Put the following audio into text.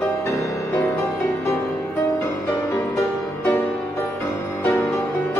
(no speech)